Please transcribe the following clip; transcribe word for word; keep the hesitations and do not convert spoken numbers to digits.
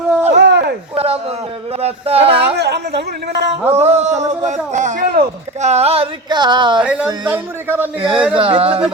এই, পুরা মনের ব্যথা। আপনি ঝালমুড়ি নেবেন না? ও ব্যথা। কি হলো? কার কাছে ঝালমুড়ি খাবার নিয়ে।